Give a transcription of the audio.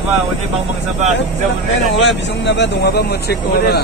Ba, ode bang bangsaba dongja. Ong·a, bisongnaba dongaba mo check ong·aba.